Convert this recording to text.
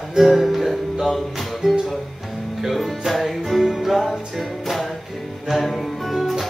เลิกกันต้องอดทนเข้าใจว่ารักเธอมากแค่ไหน